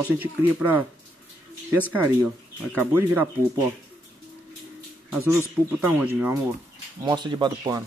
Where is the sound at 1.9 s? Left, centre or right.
Centre.